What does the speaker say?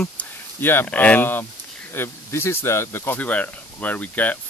Yeah, And this is the coffee where we get.